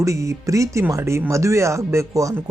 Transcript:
ಹುಡುಗಿ ಪ್ರೀತಿ ಮಾಡಿ ಮದುವೆ ಆಗ್ಬೇಕು.